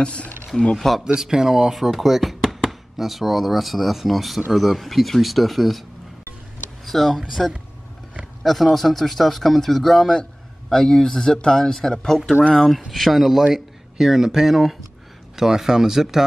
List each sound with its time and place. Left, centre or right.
0.0 s speech: left
0.7 s speech: centre
1.0 s speech: centre
6.9 s speech: centre